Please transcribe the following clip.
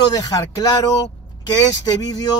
Quiero dejar claro que este vídeo